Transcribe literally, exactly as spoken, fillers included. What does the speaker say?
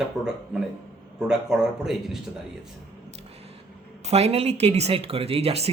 Product মানে product করার পরে এই জিনিসটা দাঁড়িয়েছে। ফাইনালি কে ডিসাইড করে যে এই জার্সি?